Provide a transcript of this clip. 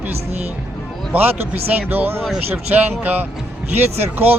Пісні, багато пісень до Шевченка, є церковні.